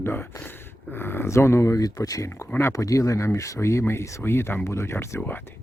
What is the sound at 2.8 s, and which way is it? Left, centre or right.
Speech, left.